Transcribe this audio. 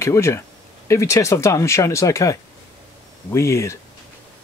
It, would you? Every test I've done has shown it's okay. Weird.